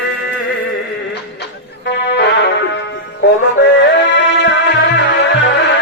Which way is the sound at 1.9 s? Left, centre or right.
Left.